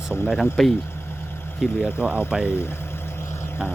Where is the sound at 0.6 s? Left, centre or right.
Centre.